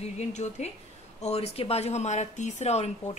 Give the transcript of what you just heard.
Ingredient जो थे। और इसके बाद जो हमारा तीसरा और इम्पोर्टेंट।